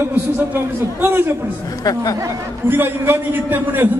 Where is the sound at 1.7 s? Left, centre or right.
Left.